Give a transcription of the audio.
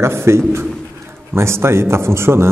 Era feito, mas está aí, está funcionando.